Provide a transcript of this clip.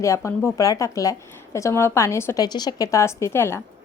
आपण भोपळा टाकला आहे, त्याच्यामुळं पाणी सुटायची शक्यता असते त्याला.